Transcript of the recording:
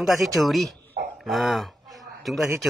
Chúng ta sẽ trừ đi. Chúng ta sẽ trừ.